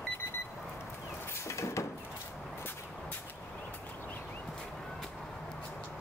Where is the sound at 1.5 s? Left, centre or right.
Left.